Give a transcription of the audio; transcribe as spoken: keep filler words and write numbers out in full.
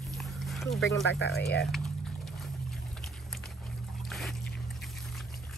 Bring them back that way, yeah.